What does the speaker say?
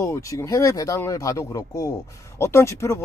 지금 해외 배당을 봐도 그렇고 어떤 지표를.